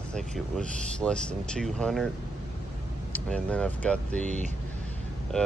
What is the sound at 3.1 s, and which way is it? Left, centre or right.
Speech, centre.